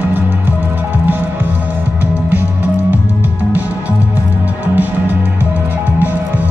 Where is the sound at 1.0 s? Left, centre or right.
Right.